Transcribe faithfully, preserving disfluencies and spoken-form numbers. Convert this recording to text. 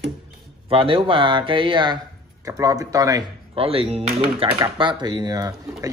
Và nếu mà cái cặp loa Victor này có liền luôn cả cặp á, thì cái